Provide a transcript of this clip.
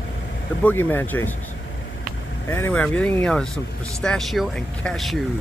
The Boogeyman Chasers. Anyway, I'm getting some pistachio and cashew.